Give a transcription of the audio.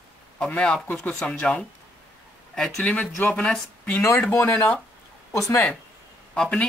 अब मैं आपको उसको समझाऊं। एक्चुअली में जो अपना स्फीनॉइड बोन है ना, उसमें अपनी